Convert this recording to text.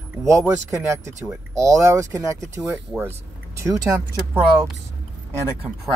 What was connected to it? All that was connected to it was two temperature probes and a compressor.